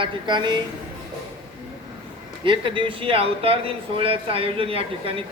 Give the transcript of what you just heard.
या ठिकाणी एक दिवसीय अवतार दिन सोहळ्याचं आयोजन या ठिकाणी.